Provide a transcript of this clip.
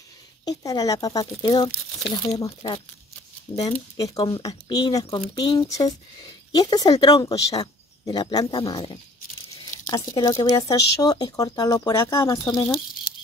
Esta era la papa que quedó, se las voy a mostrar. ¿Ven? Que es con espinas, con pinches. Y este es el tronco ya de la planta madre. Así que lo que voy a hacer yo es cortarlo por acá más o menos.